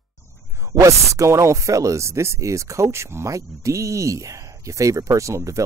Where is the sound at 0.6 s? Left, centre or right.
Right.